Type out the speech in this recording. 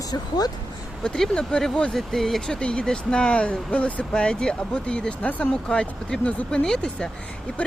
Пішоход потрібно перевозити, якщо ти їдеш на велосипеді або ти їдеш на самокаті, потрібно зупинитися і